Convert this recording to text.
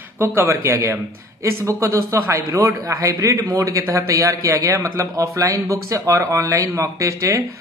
को कवर किया गया। इस बुक को दोस्तों हाइब्रिड मोड के तहत तैयार किया गया, मतलब ऑफलाइन बुक्स और online mock test.